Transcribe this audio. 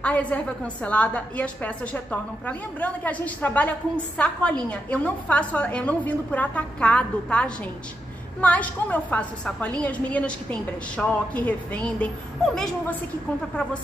A reserva é cancelada e as peças retornam para mim. Lembrando que a gente trabalha com sacolinha. Eu não vendo por atacado, tá, gente? Mas como eu faço sacolinha, as meninas que têm brechó, que revendem, ou mesmo você que compra para você.